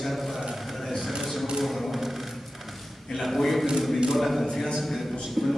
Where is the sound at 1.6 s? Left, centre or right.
Centre.